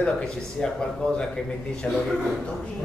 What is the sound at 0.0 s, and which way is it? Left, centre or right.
A man's voice, centre.